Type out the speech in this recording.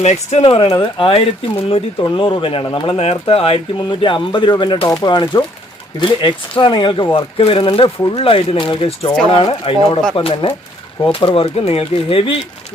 Next എന്ന് പറയുന്നത് 1390 രൂപയാണ്. നമ്മൾ നേരത്തെ 1350 രൂപന്റെ ടോപ്പ് കാണിച്ചു. ഇതിൽ എക്സ്ട്രാ നിങ്ങൾക്ക് വർക്ക് വരുന്നുണ്ട്. ഫുള്ളായിട്ട് നിങ്ങൾക്ക് സ്റ്റോൺ ആണ്. അതിനോടൊപ്പം തന്നെ കോപ്പർ വർക്ക് നിങ്ങൾക്ക് ഹെവി.